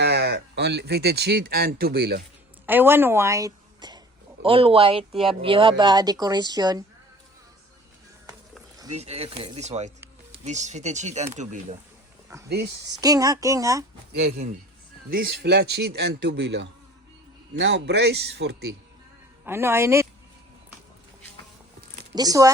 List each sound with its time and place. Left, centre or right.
0.0 s speech: right
2.6 s a woman's voice: centre
8.9 s speech: right
12.3 s speech: centre
14.1 s speech: right
19.5 s speech: centre
22.1 s speech: centre